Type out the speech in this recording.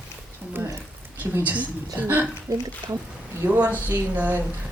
정말 기분이 좋습니다. 이호원 씨는.